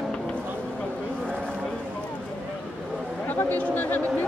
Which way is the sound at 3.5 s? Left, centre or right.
Left.